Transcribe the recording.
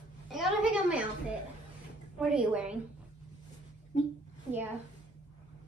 I gotta pick out my outfit. What are you wearing? Me? Yeah.